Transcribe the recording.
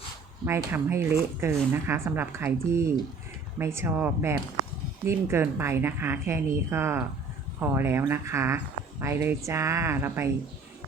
ไม่ทำให้เละเกินนะคะสำหรับใครที่ไม่ชอบแบบ นิ่มเกินไปนะคะ แค่นี้ก็พอแล้วนะคะ ไปเลยจ้าเราไป